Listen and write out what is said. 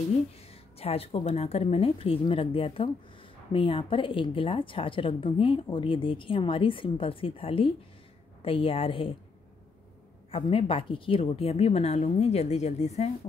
छाछ को बनाकर मैंने फ्रिज में रख दिया था। मैं यहाँ पर एक गिलास छाछ रख दूँगी और ये देखिए हमारी सिंपल सी थाली तैयार है। अब मैं बाकी की रोटियाँ भी बना लूँगी जल्दी जल्दी से।